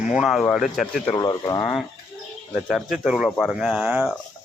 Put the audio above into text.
3வது ward church தெருவில் இருக்கிறோம். இந்த சர்ச்சு தெருவில் பாருங்கள்.